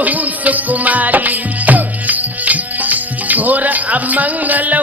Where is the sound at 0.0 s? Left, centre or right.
Right.